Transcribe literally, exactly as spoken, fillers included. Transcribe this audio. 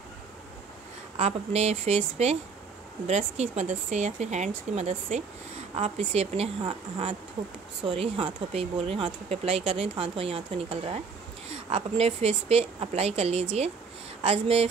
आप अपने फेस पे ब्रश की मदद से या फिर हैंड्स की मदद से आप इसे अपने हा, हाथों सॉरी हाथों पे ही बोल रही हूँ, हाथों पे अप्लाई कर रही हूँ तो हाथों ही हाथों निकल रहा है। आप अपने फेस पे अप्लाई कर लीजिए। आज मैं।